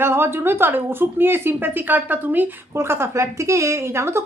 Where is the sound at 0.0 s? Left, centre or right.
Right.